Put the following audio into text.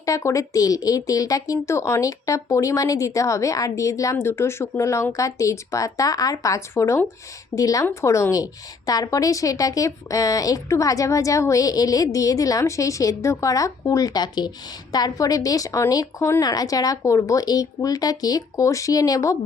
করে তেল, এই তেলটা কিন্তু অনেকটা পরিমাণে দিতে হবে। আর দিয়ে দিলাম দুটো শুকনো লঙ্কা, তেজপাতা আর পাঁচফোড়ন দিলাম ফোড়নে। তারপরে সেটাকে একটু ভাজা ভাজা হয়ে এলে দিয়ে দিলাম সেই সেদ্ধ করা কুলটাকে। তারপরে বেশ অনেকক্ষণ নাড়াচাড়া করব, এই কুলটাকে কষিয়ে নেব।